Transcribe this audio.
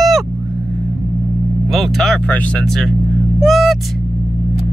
Low tire pressure sensor. What?